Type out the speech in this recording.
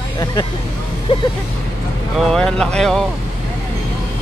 Oh, ayan laki oh.